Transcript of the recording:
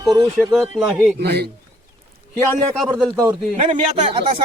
करू शकत नाही. ही अन्याय का बरं दलितावरती? नाही, मी आता.